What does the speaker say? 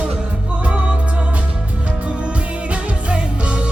웃던 우리를 생각.